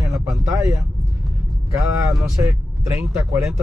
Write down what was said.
En la pantalla, cada, no sé, 30, 40